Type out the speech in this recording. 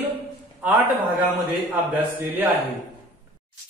8 भागामध्ये अभ्यासलेले आहे.